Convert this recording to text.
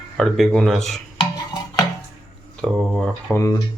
আর বেগুন আছে। তো এখন।